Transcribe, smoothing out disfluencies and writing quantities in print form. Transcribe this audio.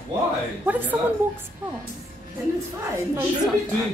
Why? What if someone walks past? Then it's fine. No, it's not fine.